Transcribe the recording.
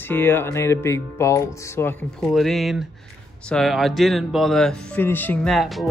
Here, I need a big bolt so I can pull it in. So I didn't bother finishing that. But